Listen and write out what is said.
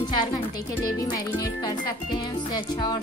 4 घंटे के लिए भी मैरिनेट कर सकते हैं, उससे अच्छा और।